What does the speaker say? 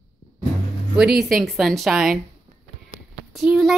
What do you think, Sunshine? Do you